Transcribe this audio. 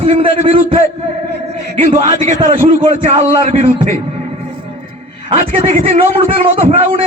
মুসলিমদের বিরুদ্ধে, কিন্তু আজকে তারা শুরু করেছে আল্লাহর বিরুদ্ধে। আজকে দেখেছি নমরুদের মতো ফেরাউনের।